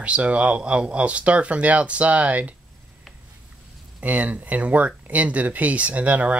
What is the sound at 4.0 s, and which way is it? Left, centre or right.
Speech, right.